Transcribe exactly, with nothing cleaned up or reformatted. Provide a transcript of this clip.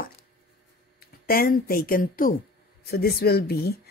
ten taken two. So this will be